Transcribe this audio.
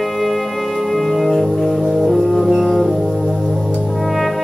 (no speech)